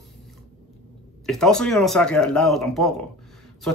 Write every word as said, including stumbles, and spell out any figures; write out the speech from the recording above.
Estados Unidos no se va a quedar al lado tampoco. So,